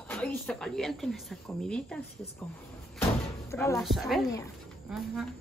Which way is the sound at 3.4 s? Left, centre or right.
Centre.